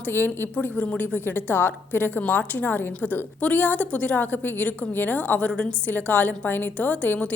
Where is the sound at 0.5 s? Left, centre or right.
Left.